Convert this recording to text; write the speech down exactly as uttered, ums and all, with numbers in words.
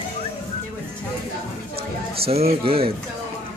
So good.